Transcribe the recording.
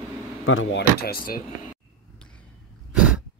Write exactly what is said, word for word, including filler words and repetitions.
About to water test it.